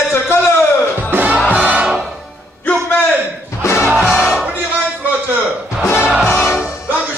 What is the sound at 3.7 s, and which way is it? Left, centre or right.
Music, centre.